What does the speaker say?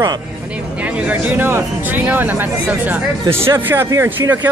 From? My name is Daniel Garduno. I'm from Chino, and I'm at the Sub Shop. The Sub Shop here in Chino,